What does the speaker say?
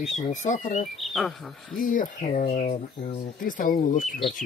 Коричневого сахара и 3 столовые ложки горчицы.